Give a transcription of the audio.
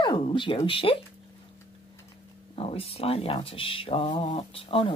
Yoshi. Oh, he's slightly out of shot. Oh no,